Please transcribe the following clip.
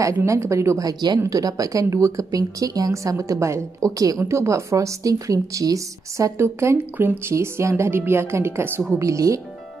Adunan kepada dua bahagian untuk dapatkan dua keping kek yang sama tebal. Okey, untuk buat frosting cream cheese, satukan cream cheese yang dah dibiarkan dekat suhu bilik.